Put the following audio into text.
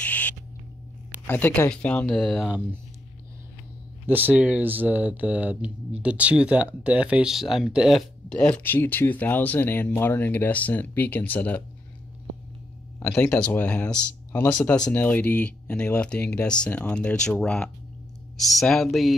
I think I found a this here is the FG2000 and modern incandescent beacon setup. I think that's what it has. Unless if that's an LED and they left the incandescent on there to rot. Sadly,